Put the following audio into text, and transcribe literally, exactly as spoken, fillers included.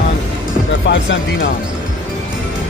Got five cent denom.